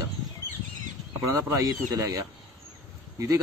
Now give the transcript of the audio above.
اپنا تاں بھرا ہی ایتھوں چلیا گیا جیہدے۔